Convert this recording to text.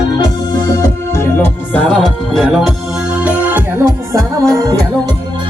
เตี่ยลงสารวัตรเตี่ยลง เตี่ยลงสารวัตรเตี่ยลง